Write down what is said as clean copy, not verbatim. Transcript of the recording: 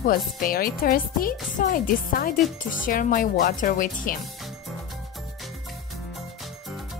Was very thirsty, so I decided to share my water with him.